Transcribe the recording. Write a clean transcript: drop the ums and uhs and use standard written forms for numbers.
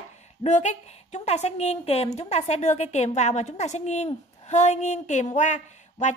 Chúng ta sẽ nghiêng kìm, chúng ta sẽ đưa cái kìm vào mà chúng ta sẽ nghiêng, hơi nghiêng kìm qua. Và.